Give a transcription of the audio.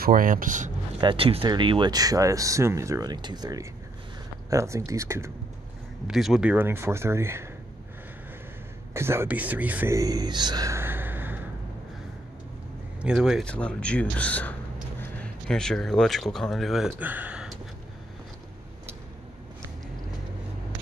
4 amps at 230, which I assume these are running 230. I don't think these would be running 430, because that would be three phase. Either way, it's a lot of juice. Here's your electrical conduit.